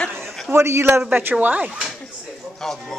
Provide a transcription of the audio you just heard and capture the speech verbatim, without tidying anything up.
What do you love about your wife? Oh, the